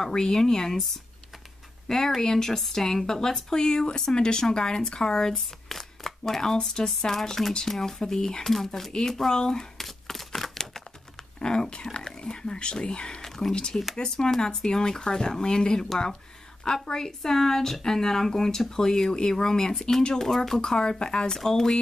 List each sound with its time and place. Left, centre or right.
0.0 s speech: left
1.9 s a woman's voice: centre
5.7 s a woman's voice: centre
8.5 s speech: centre
9.3 s speech: left
9.8 s a sound: centre
11.3 s whispering: left
13.2 s a sound: centre
13.9 s a woman's voice: left
20.2 s a woman's voice: centre
21.3 s a woman's voice: centre